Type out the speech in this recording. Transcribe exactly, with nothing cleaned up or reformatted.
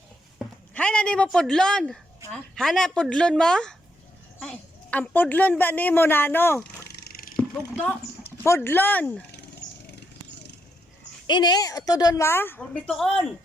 Hay na nimo pudlon. Ha? Hana pudlon mo? Ay, Ang pudlon ba nimo nano? Bugto. Pudlon. Ini, tudon mo? Bituon.